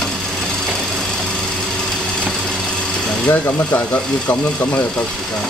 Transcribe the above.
嗱，而家咁樣就係要咁樣咁佢就夠時間。